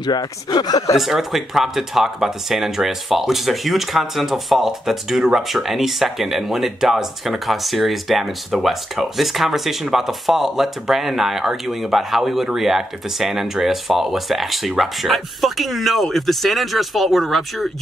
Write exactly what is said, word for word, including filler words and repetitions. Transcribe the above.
Jacks. This earthquake prompted talk about the San Andreas Fault, which is a huge continental fault that's due to rupture any second, and when it does, it's gonna cause serious damage to the West Coast. This conversation about the fault led to Brandon and I arguing about how we would react if the San Andreas Fault was to actually rupture. I fucking know if the San Andreas Fault were to rupture,